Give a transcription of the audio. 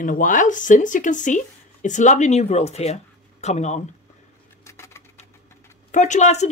In a while, since you can see, it's lovely new growth here coming on. Fertilizer.